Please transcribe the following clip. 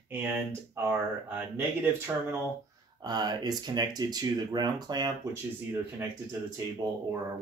And our negative terminal is connected to the ground clamp, which is either connected to the table or our